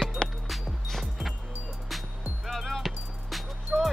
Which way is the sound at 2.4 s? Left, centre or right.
Centre.